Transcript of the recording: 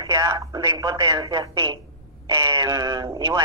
De impotencia, sí. Y bueno.